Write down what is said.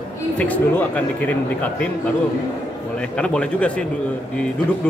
Fix dulu akan dikirim Diklatpim, baru boleh, karena boleh juga sih diduduk dulu.